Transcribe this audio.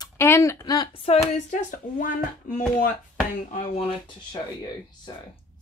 And so there's just one more thing I wanted to show you. So.